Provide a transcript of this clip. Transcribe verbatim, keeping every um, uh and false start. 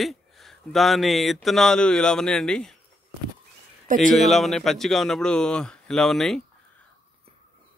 దాని విత్తనాలు ఇలా ఉన్నాయండి. ఇగో ఇలా ఉన్నాయి, పచ్చిగా ఉన్నప్పుడు ఇలా ఉన్నాయి.